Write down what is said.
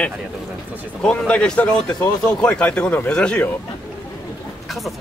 ありがとうございます。こんだけ人がおってそうそう声返ってこんのも珍しいよ。傘。